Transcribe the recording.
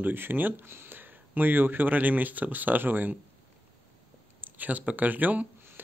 Еще нет. Мы ее в феврале месяце высаживаем. Сейчас пока ждем.